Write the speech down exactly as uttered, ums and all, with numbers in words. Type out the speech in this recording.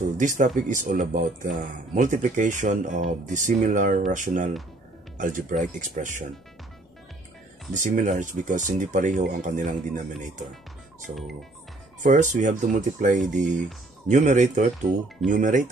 So this topic is all about uh, multiplication of dissimilar rational algebraic expression. Dissimilar is because hindi pareho ang kanilang denominator. So first, we have to multiply the numerator to numerator.